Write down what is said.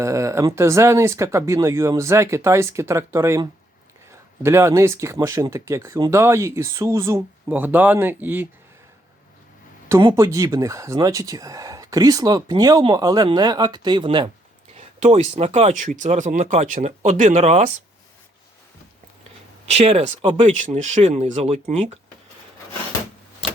МТЗ низька кабіна, ЮМЗ, китайські трактори. Для низьких машин, такі як Hyundai, Isuzu, Богдани і тому подібних. Значить, крісло пневмо, але не активне. Тобто накачується, зараз воно накачане один раз через обичний шинний золотник.